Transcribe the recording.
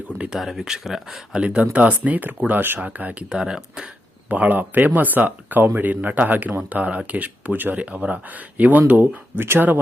ಕೊಂಡಿದ್ದಾರೆ ವೀಕ್ಷಕರೇ. ಅಲ್ಲಿದ್ದಂತಹ ಸ್ನೇಹಿತರು ಕೂಡ ಶಾಕ್ ಆಗಿದ್ದಾರೆ. ಬಹಳ ಫೇಮಸ್ ಕಾಮಿಡಿ ನಟ ಆಗಿರುವಂತಹ ರಾಕೇಶ್ ಪೂಜಾರಿ ಅವರ ಈ ಒಂದು ವಿಚಾರವನ್ನು.